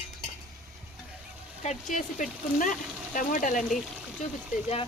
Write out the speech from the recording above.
Cut చేసి పెట్టుకున్న టమోటాలండి చూపిస్తేజా.